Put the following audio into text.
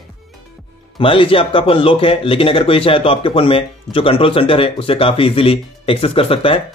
मान लीजिए आपका फोन लॉक है, लेकिन अगर कोई चाहे तो आपके फोन में जो कंट्रोल सेंटर है उसे काफी इजीली एक्सेस कर सकता है।